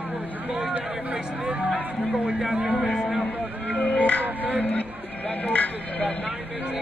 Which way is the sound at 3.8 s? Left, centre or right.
Left.